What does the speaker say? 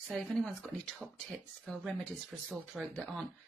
So if anyone's got any top tips for remedies for a sore throat that aren't